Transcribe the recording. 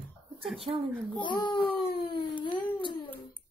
Kucha khyang le.